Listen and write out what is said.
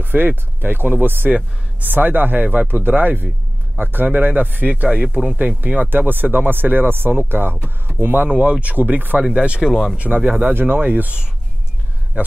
Perfeito? Que aí quando você sai da ré e vai para o drive, a câmera ainda fica aí por um tempinho até você dar uma aceleração no carro. O manual eu descobri que fala em 10 km. Na verdade não é isso. É